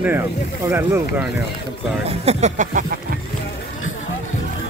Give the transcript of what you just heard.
Oh, that little Darnell. I'm sorry.